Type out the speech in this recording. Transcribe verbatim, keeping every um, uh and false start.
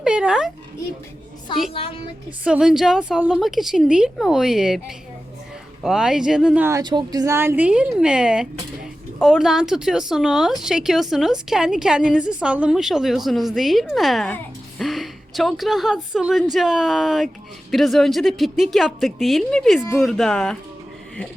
Beren? İp sallanmak için. Salıncağı sallamak için değil mi o ip? Evet. Vay canına, çok güzel değil mi? Oradan tutuyorsunuz, çekiyorsunuz, kendi kendinizi sallamış oluyorsunuz değil mi? Evet. Çok rahat salıncak. Biraz önce de piknik yaptık değil mi biz burada?